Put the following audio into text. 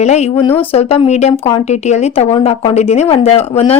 ಇವನು ಸ್ವಲ್ಪ ಮೀಡಿಯಂ ಕ್ವಾಂಟಿಟಿಯಲ್ಲಿ ತಗೊಂಡು ಹಾಕೊಂಡಿದ್ದೀನಿ. ಒಂದೊಂದು.